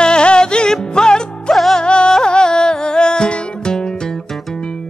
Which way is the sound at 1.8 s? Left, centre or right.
Left.